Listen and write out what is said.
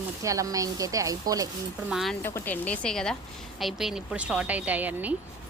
ముత్యాలమ్మ ఇంకైతే అయిపోలే. ఇప్పుడు మా అంటే ఒక 10 డేసే కదా అయిపోయింది, ఇప్పుడు స్టార్ట్ అవుతాయి అన్నీ.